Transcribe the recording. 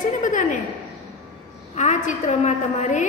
છે ને બધાને? આ ચિત્રમાં તમારે